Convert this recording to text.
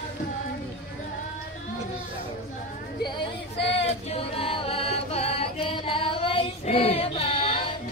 जैसे चुरावा भागला वैसे।